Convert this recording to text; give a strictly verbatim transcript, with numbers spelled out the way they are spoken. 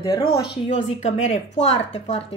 De roșii. Eu zic că mere foarte, foarte.